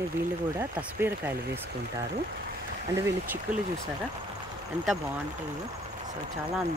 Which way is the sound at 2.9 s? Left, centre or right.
Centre.